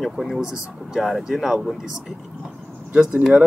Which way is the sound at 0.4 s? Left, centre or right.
Centre.